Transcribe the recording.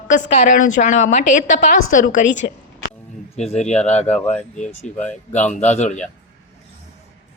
ચોક્કસ કારણ જાણવા માટે તપાસ શરૂ કરી છે. જેઝરિયા રાઘાભાઈ દેવશીભાઈ, ગામ દાદોળિયા.